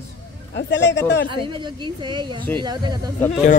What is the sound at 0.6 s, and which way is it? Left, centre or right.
Speech, left.